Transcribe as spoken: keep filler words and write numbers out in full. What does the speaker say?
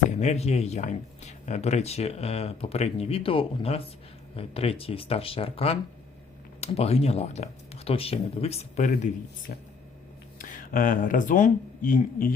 Це енергія Янь. Е, До речі, е, попереднє відео у нас е, третій старший аркан, богиня Лада. Хто ще не дивився, передивіться. Е, Разом інь і